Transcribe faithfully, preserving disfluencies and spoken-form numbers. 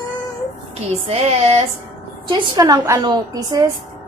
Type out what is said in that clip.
Kisses. Change ka ng ano, Kisses.